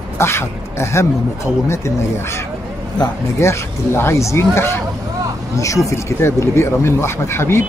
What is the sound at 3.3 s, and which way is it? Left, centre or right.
Speech, left.